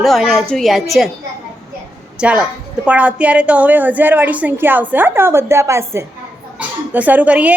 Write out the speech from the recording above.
લો, એને હજુ યાદ છે. ચાલો, તો પણ અત્યારે તો હવે 1000 વાળી સંખ્યા આવશે. હા, તમે બધા પાસે. તો શરૂ કરીએ.